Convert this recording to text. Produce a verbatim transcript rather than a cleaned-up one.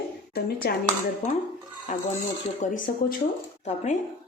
તમે ચાની અંદર પણ આ ગોળનો ઉપયોગ કરી શકો છો. તો આપણે